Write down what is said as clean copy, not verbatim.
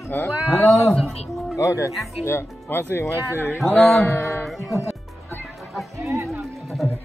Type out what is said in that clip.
Halo. Oke, ya, masih. Halo.